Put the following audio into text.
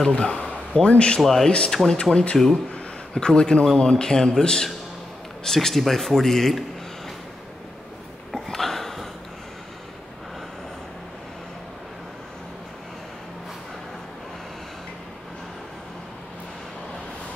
Orange Slice 2022, acrylic and oil on canvas, 60 by 48.